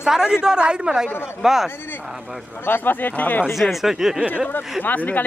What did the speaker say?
सारा जी तो राइट में, राइट में बस। हाँ, बस बस बस, ये ठीक है, ठीक है। सही है। मास्क निकाल।